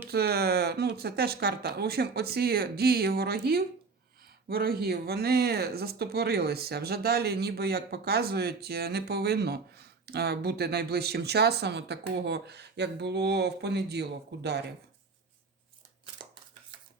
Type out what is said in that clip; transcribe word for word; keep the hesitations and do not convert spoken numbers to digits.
Е, ну, це теж карта. В общем, оці дії ворогів, ворогів, вони застопорилися. Вже далі, ніби як показують, е, не повинно е, бути найближчим часом от такого, як було в понеділок, ударів.